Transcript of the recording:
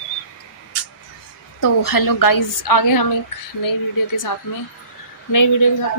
तो hello guys, आगे हम एक नई वीडियो के साथ में।